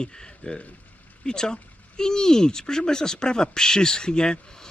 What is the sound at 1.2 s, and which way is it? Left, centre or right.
Speech, left.